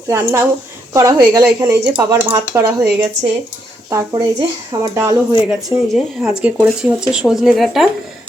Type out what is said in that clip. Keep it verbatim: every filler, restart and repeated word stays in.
রান্নাও করা হয়ে গেল। এখানে এই যে বাবার ভাত করা হয়ে গেছে, তারপরে এই যে আমার ডালও হয়ে গেছে। এই যে আজকে করেছি হচ্ছে সজনে ডাঁটা।